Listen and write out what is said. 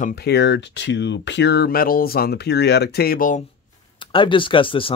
Compared to pure metals on the periodic table. I've discussed this